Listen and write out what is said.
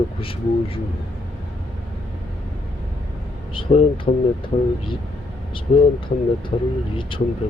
95주, 서연탑메탈을 2100.